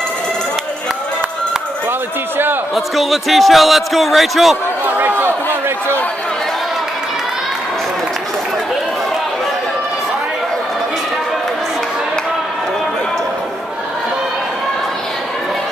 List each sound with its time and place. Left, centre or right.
1.9 s a sound: right
2.7 s a man's voice: centre
4.8 s chatter: right